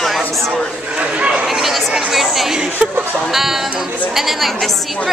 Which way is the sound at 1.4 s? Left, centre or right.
Centre.